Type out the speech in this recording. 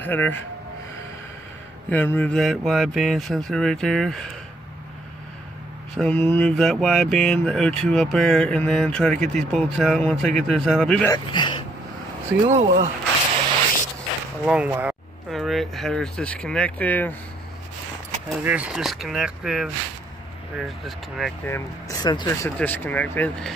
Header. Gotta remove that wideband sensor right there. So I'm gonna remove that wideband, the O2 up there, and then try to get these bolts out. And once I get those out, I'll be back. See you in a little while. A long while. Alright, header's disconnected. Header's disconnected. Header's disconnected. Sensors are disconnected.